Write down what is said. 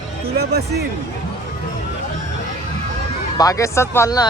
तुला बसील. बागेशचाच पालना.